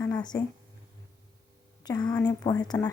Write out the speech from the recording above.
छान असे चहा आणि पोह्याचा नाश्ता.